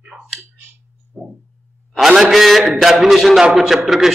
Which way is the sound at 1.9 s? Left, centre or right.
Centre.